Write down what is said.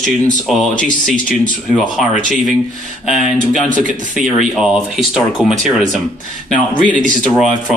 Students or GCSE students who are higher achieving, and we're going to look at the theory of historical materialism. Now, really, this is derived from